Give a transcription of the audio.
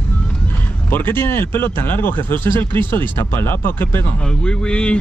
¿Por qué tiene el pelo tan largo, jefe? ¿Usted es el Cristo de Iztapalapa o qué pedo? Ah, oui, oui.